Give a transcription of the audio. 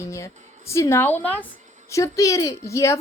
Ціна у нас 4 євро.